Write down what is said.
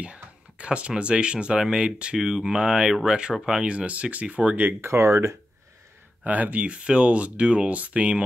Customizations that I made to my RetroPie. I'm using a 64 gig card. I have the Phil's Doodles theme.